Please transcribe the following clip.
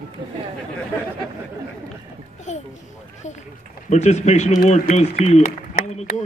Participation award goes to Alamogordo.